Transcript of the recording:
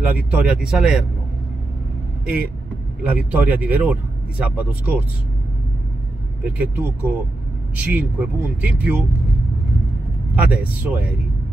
La vittoria di Salerno e la vittoria di Verona di sabato scorso, perché tu con 5 punti in più adesso eri